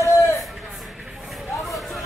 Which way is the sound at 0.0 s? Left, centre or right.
Left.